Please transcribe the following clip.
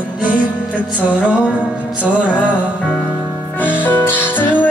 입에 털어놓더라. 다들.